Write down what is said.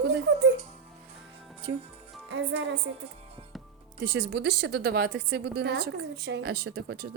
Куди? Тю. А зараз я тут. Ти щось будеш ще додавати в цей будиночок? Так, звичайно. А що ти хочеш?